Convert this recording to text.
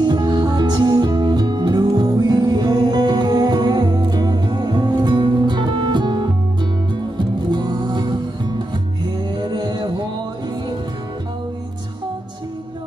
Hati nui ē. Ua hele hoʻi au i tō tino.